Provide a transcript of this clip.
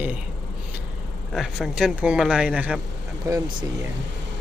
อ่ะฟังก์ชันพวงมาลัยนะครับ เพิ่มเสียง